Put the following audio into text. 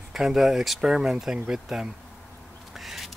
Kinda experimenting with them.